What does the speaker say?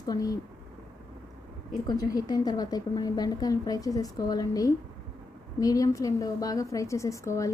ఇది కొంచెం హీట్ అయిన తర్వాత ఇప్పుడు మనం బెండకాయలను ఫ్రై చేసేసుకోవాలండి. మీడియం ఫ్లేమ్లో బాగా ఫ్రై చేసేసుకోవాలి.